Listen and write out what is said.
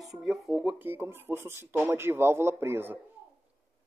Subia fogo aqui como se fosse um sintoma de válvula presa.